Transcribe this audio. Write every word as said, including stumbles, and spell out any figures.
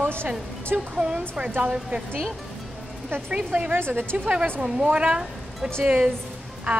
Two cones for a dollar fifty. The three flavors, or the two flavors, were mora, which is